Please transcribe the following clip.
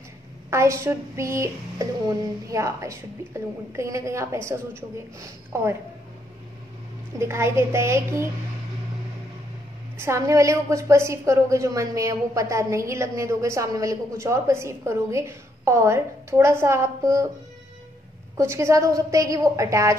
I should be alone या I should be alone, कहीं ना कहीं आप ऐसा सोचोगे। और दिखाई देता है कि सामने वाले को कुछ परसीव करोगे, जो मन में है वो पता नहीं लगने दोगे, सामने वाले को कुछ और परसीव करोगे। और थोड़ा सा आप कुछ के साथ हो सकता है कि वो अटैच।